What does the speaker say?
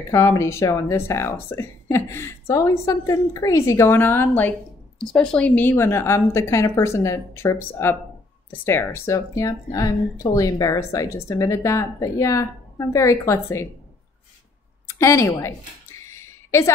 Comedy show in this house. It's always something crazy going on, like especially me when I'm the kind of person that trips up the stairs. So yeah, I'm totally embarrassed I just admitted that, but yeah, I'm very klutzy. Anyway, it's